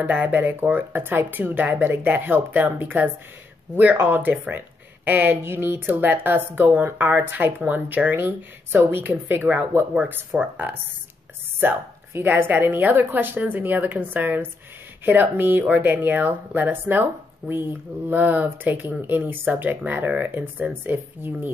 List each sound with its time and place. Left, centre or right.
0.0 s speech: right